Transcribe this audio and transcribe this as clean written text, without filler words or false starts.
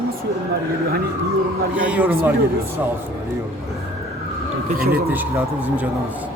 Nasıl yorumlar geliyor? Hani iyi yorumlar geldi. İyi yorumlar geliyor, sağ olsunlar, iyi yorumlar. Emniyet Peki o zaman. Teşkilatı bizim canımız.